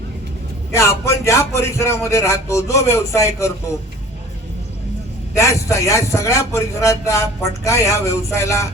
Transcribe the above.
की आपण ज्या परिसरामध्ये राहतो, जो व्यवसाय करतो, या सगळ्या परिसराचा फटका ह्या व्यवसायाला.